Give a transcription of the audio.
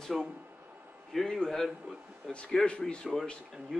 So here you had a scarce resource and you.